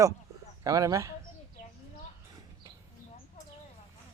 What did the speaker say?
จำกันได้ไหม